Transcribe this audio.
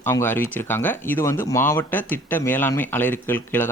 அவங்க அறிவிச்சிருக்காங்க. இது வந்து மாவட்ட திட்ட மேலாண்மை அலுவலர்கள் கீழே.